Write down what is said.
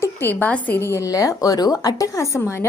தீபா சீரியல்ல ஒரு அட்டகாசமான